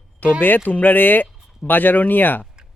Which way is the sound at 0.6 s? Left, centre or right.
Left.